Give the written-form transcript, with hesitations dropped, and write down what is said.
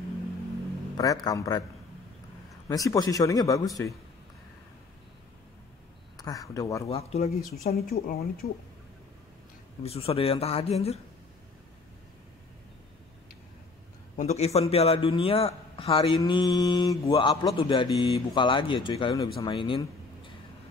Pret, kampret. Messi positioningnya bagus cuy. Ah, udah war waktu lagi. Susah nih cu, lawannya cu. Lebih susah dari yang tadi anjir. Untuk event Piala Dunia hari ini gua upload udah dibuka lagi ya cuy. Kalian udah bisa mainin.